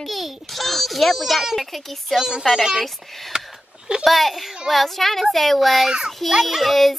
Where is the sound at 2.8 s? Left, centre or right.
Centre.